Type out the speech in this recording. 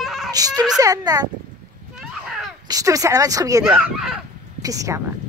Küstüm səndən. Küstüm sənə, mən çıxıb gedirəm. Pis Kamran.